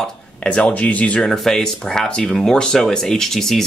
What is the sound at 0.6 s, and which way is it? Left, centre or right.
Speech, left.